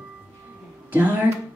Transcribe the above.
Dark.